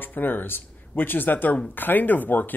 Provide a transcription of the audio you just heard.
Entrepreneurs, which is that they're kind of working.